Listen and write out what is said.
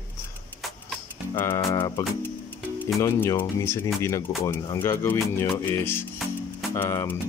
Pag inon nyo, minsan hindi nag-on. Ang gagawin nyo is